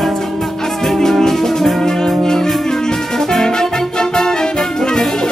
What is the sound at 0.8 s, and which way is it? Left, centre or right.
Music, centre.